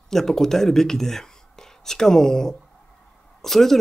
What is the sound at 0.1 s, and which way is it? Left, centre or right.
Speech, centre.